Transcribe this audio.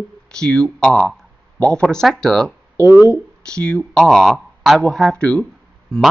While for the sector OQR, I will have to